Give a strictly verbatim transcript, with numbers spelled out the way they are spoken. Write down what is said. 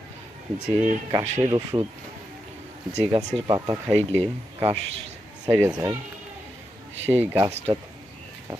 যে কাশের ওষুধ, যে গাছের পাতা খাইলে কাশ সাইরে যায়, সেই গাছটা।